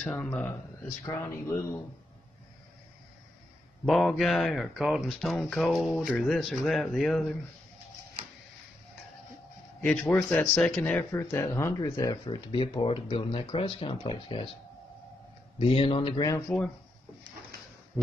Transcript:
Some scrawny little bald guy, or called him Stone Cold, or this or that or the other. It's worth that second effort, that 100th effort, to be a part of building that Christ complex, guys. Be in on the ground floor.